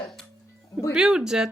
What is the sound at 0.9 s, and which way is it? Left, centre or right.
Speech, centre.